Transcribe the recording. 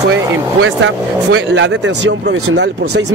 Fue impuesta fue la detención provisional por 6